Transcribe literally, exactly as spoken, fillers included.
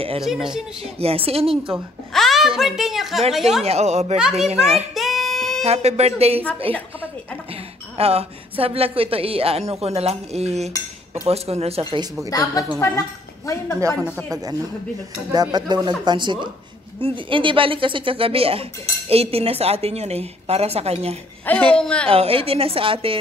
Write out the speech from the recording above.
Elmer. Sino, sino, sino? Yeah, si Ining ko. Ah, birthday niya ka ngayon? Birthday niya, oo, birthday Happy niya ngayon. birthday! Happy birthday. Happy na, kapatid, anak niya. Oo. Sa vlog ko ito, i-ano ko na lang, i-post ko na lang sa Facebook ito vlog ko Dapat pala ngayon. ngayon Hindi ako nagpansit. nakapag ano. Dapat daw nagpansit. Hindi, hindi balik kasi kagabi ah. eighteen na sa atin yun eh. Para sa kanya. Ay, oo nga, oo nga. Oh, eighteen na sa atin.